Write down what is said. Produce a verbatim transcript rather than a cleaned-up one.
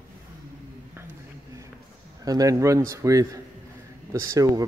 And then runs with the silver.